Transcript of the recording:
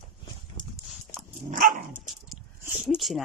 Mit csinál?